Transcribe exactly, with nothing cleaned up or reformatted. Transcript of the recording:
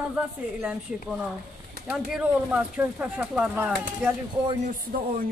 Kanalizasiya eləmişik bunu. Yəni belə olmaz, körpə uşaqlar var. Gəlir oynayır, suda oynayır.